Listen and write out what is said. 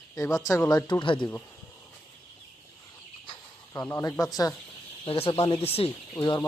এই বাচ্চাগুলো একটু উঠাই দিব, কারণ অনেক বাচ্চা দেখা গেছে পানি দিছি ওই।